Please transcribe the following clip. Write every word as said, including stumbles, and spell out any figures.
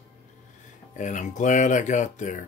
And I'm glad I got there.